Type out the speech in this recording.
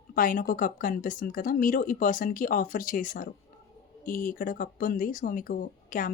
పైన ఒక కప్ కనిపిస్తుంది కదా, మీరు ఈ పర్సన్కి ఆఫర్ చేశారు. ఇక్కడ కప్ ఉంది. సో మీకు.